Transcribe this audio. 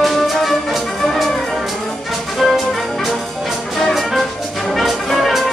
(no speech)